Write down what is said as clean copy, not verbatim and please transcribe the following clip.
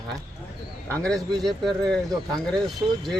Congress BJP ಇದು ಕಾಂಗ್ರೆಸ್ಸು.